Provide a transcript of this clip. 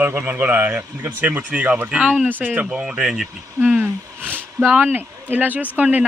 మనం కూడా ఎందుకంటే సేమ్ వచ్చినాయి కాబట్టి అవును, same. ఇస్తే బాగుంటాయి అని చెప్పి. బాగున్నాయి. ఇలా చూసుకోండి.